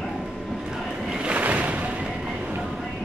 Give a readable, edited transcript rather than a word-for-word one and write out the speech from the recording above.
(no speech)